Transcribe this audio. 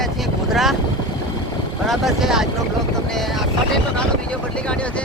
છીએ ગોધરા, બરાબર છે. આજનો બ્લોગ તમને આ શર્ટ એટલો નાનો બીજો બદલી કાઢ્યો છે.